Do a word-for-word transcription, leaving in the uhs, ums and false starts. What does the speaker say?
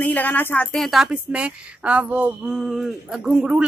नहीं लगाना चाहते हैं तो आप इसमें वो घुंघरू।